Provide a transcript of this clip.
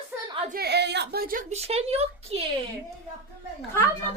Acele yapacak bir şeyin yok ki. Ne yaptım ben? Kalmadı.